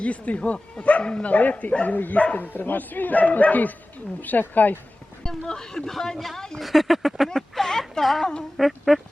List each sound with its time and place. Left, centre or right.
0.0 s speech: left
5.5 s speech: centre
6.6 s speech: centre
7.5 s speech: centre